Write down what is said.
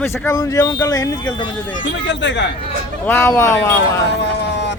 मी सकाळपासून जेवण केलं, ह्यांनीच केलं म्हणजे ते. तुम्ही केलतंय काय? वा वा वा वा.